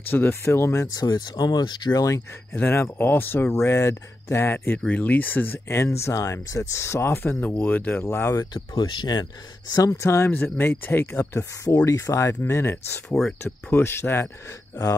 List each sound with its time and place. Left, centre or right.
0.1 s speech: left
0.9 s speech: left
2.0 s speech: left
2.5 s speech: left
3.5 s speech: left
4.7 s speech: centre; by 8.6 s left
8.7 s speech: left
10.0 s speech: left
11.6 s speech: left